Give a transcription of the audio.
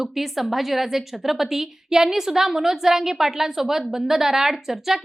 नुकतीच संभाजीराजे छत्रपती यांनी सुद्धा मनोज जरांगे पाटलांसोबत बंद दाराआड चर्चा.